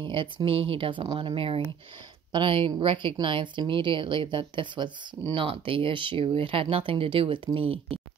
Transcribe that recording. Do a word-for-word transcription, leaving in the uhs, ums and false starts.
It's me he doesn't want to marry. But I recognized immediately that this was not the issue. It had nothing to do with me.